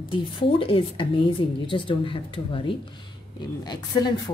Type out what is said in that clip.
The food is amazing. You just don't have to worry. Excellent food.